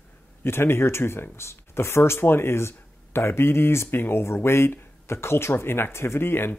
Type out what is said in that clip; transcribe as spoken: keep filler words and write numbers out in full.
You tend to hear two things. The first one is diabetes, being overweight, the culture of inactivity and